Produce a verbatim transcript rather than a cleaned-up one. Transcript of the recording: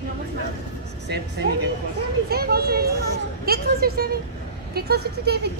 Sam, Sammy, get closer. Sammy, get closer. Get closer, Sammy. Get closer to David.